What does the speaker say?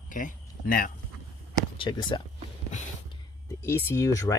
Okay, now check this out. The ECU is right.